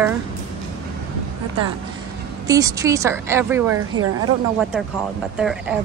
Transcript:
Look at that. These trees are everywhere here. I don't know what they're called, but they're